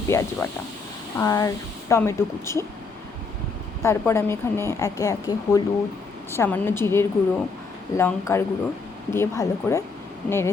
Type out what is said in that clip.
পেঁয়াজ বাটা আর টমেটো কুচি। তারপর আমি এখানে একে একে হলুদ, সামান্য জিরের গুঁড়ো, লঙ্কার গুঁড়ো দিয়ে ভালো করে নেড়ে।